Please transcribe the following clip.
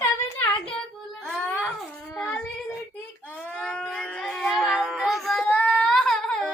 আগে বলে। খালি রুটি।